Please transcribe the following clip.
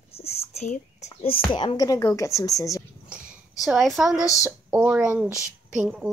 Is this taped? This tape. I'm gonna go get some scissors. So I found this orange pink.